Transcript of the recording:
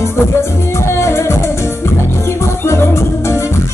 Historias tiene mi bellísimo Ecuador.